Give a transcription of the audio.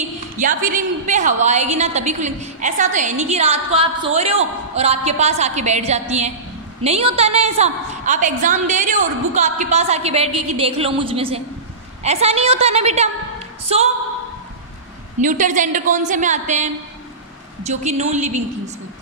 या फिर इन पे हवा आएगी ना तभी खुलेंगी। ऐसा तो है नहीं कि रात को आप सो रहे हो और आपके पास आके बैठ जाती हैं, नहीं होता ना ऐसा। आप एग्जाम दे रहे हो और बुक आपके पास आके बैठ गई कि देख लो मुझ में से, ऐसा नहीं होता ना बेटा। सो न्यूटर जेंडर कौन से में आते हैं? जो कि non living things में।